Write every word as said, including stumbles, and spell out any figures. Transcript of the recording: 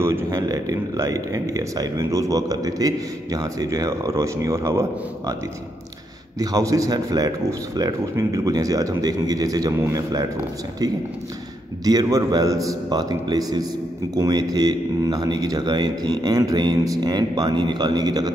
जो है let in light and air, side windows हुआ करते थे जहाँ से जो है रोशनी और हवा आती थी। The houses had flat roofs. Flat roofs mean बिल्कुल जैसे आज हम देखेंगे जैसे जम्मू में फ्लैट रूफ्स हैं, ठीक है। There were wells, bathing places, कुएँ थे, नहाने की जगहें थी, and drains, and पानी निकालने की जगह।